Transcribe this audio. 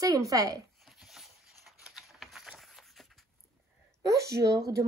C'est une fée. Un jour, de.